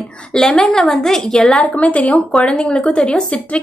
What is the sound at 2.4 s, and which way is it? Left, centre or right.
Speech, left.